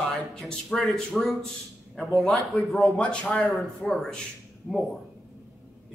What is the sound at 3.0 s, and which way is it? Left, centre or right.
A man's voice, centre.